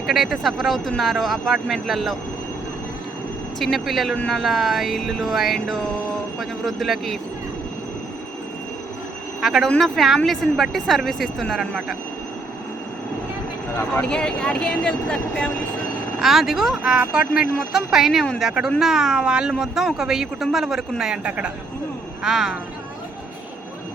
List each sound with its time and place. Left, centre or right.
0.1 s speech: centre
3.6 s speech: centre
9.4 s speech: centre
13.9 s speech: centre
16.2 s a man's voice: centre